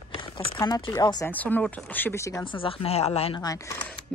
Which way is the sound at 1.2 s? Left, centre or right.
Left.